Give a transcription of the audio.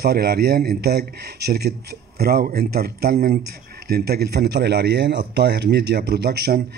طارق العريان، إنتاج شركة راو انترتينمنت لإنتاج الفني طارق العريان، الطاهر ميديا برودكشن.